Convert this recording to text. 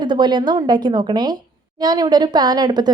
ഇതുപോലെ ഒന്ന് ഉണ്ടാക്കി നോക്കണേ. ഞാനിവിടെ ഒരു പാൻ അടുപ്പത്ത്.